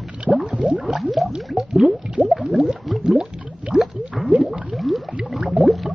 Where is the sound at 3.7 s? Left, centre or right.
Right.